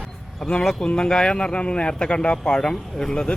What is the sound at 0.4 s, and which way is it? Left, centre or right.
Speech, centre.